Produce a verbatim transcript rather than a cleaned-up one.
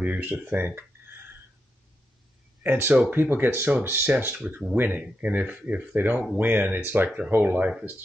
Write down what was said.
Used to think. And so people get so obsessed with winning, and if, if they don't win, it's like their whole life is